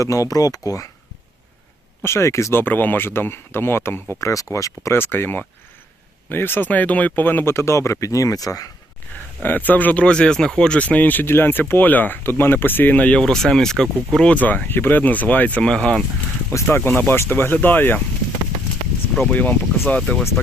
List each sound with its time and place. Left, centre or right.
0.0 s speech: left
2.0 s speech: left
4.2 s speech: left
4.9 s speech: left
9.4 s speech: left
13.2 s speech: centre
14.3 s speech: left
16.5 s speech: left
19.2 s speech: left
20.0 s speech: centre